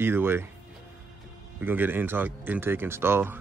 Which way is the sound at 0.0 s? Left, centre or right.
Centre.